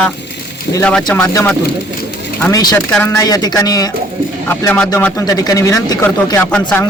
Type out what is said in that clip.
लिलावाच्या माध्यमातून आम्ही शेतकऱ्यांना या ठिकाणी आपल्या माध्यमातून त्या ठिकाणी विनंती करतो की आपण चांगलं.